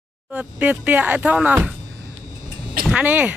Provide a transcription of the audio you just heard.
Tiag tiag ib thaum no. Honey.